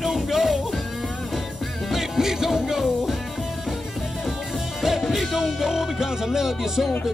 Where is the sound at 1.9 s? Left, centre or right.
Centre.